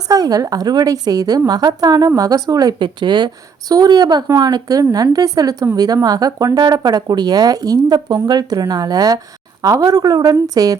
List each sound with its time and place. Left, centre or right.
0.1 s a woman's voice: right
2.7 s a woman's voice: right